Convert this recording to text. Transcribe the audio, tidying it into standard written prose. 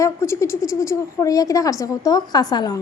কুচি কুচি কুচি কুচি করিয়া কিতা কাটছে কত কাঁচা লঙ্কা।